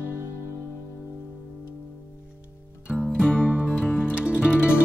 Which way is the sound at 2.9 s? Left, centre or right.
Centre.